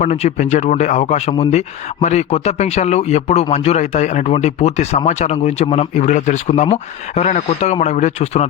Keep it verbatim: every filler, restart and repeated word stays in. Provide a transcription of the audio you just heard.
నుంచి పెంచేటువంటి అవకాశం ఉంది? మరి కొత్త పెన్షన్లు ఎప్పుడు మంజూరు అవుతాయి అనేటువంటి పూర్తి సమాచారం గురించి మనం ఈ వీడియోలో తెలుసుకుందాము. ఎవరైనా కొత్తగా మన వీడియో చూస్తున్నారు.